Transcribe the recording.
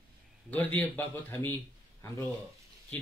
गरिदिए बापत हामी हाम्रो।